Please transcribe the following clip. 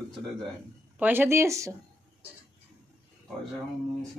যায়নি। পয়সা দিয়ে এসছো? পয়সা এখন নিয়েছি।